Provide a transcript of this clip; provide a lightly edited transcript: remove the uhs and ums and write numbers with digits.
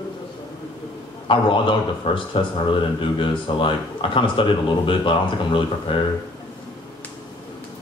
I raw dogged the first test and I really didn't do good. So like I kind of studied a little bit, but I don't think I'm really prepared.